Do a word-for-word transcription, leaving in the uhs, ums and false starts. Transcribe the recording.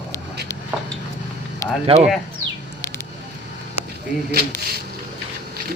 Jauh.